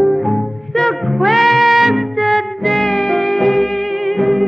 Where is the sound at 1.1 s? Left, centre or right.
Centre.